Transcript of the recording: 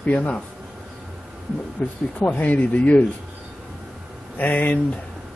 Be enough. It's quite handy to use. And